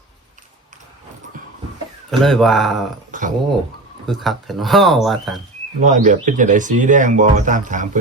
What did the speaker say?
ก็เลยว่า ครับ โอ้ คือคักแท้เนาะ ว่าซั่น รอยแบบเป็นจั่งใด สีแดงบ่ ตามถามเพิ่น